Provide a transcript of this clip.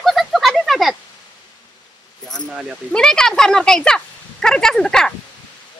कुठं चुका दिसत आहेत. ते अण्णा आले आता. मी नाही काम करणार काही, जा करायचं असेल तर करा.